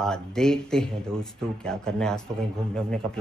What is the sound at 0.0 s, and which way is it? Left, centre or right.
Speech, centre.